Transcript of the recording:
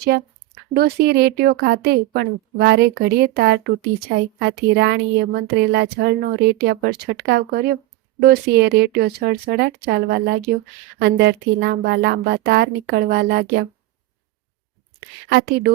જ્યાં ડોશી રેટિયો ઘાતે પણ વારે ઘડીએ તાર તૂટી જાય. આથી રાણીએ મંત્રેલા જળનો રેટિયા પર છંટકાવ કર્યો. ડોશીએ રેટિયો સડસડાટ ચાલવા લાગ્યો. અંદરથી લાંબા લાંબા તાર નીકળવા લાગ્યા. આથી.